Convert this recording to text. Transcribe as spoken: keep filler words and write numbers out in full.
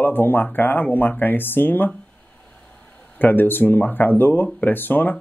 Vamos marcar, vamos marcar em cima. Cadê o segundo marcador? Pressiona.